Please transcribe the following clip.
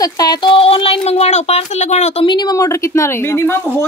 सकता है। तो ऑनलाइन मंगवाना हो, पार्सल लगवाना हो तो मिनिमम ऑर्डर कितना रहेगा? मिनिमम हो।